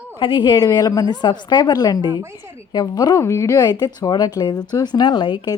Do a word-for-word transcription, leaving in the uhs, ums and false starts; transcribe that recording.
పదిహేడు వేల మంది సబ్స్క్రైబర్లు అండి. ఎవ్వరూ వీడియో అయితే చూడట్లేదు, చూసినా లైక్ అయితే.